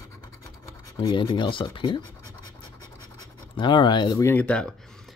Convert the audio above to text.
We get anything else up here? All right, we're gonna get that.